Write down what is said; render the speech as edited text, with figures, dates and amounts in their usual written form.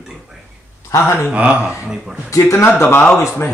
हाँ हाँ, नहीं, हाँ, नहीं पड़। जितना दबाव इसमें।